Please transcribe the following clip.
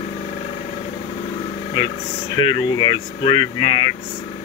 It's had all those groove marks.